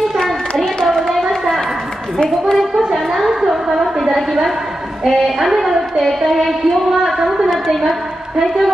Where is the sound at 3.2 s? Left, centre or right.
Centre.